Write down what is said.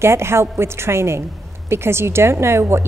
Get help with training, because you don't know what